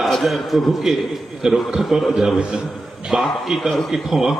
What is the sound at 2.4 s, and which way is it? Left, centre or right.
Speech, right.